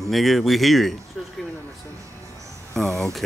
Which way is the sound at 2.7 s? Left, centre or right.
Centre.